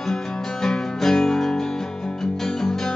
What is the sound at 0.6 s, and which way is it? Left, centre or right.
Music, centre.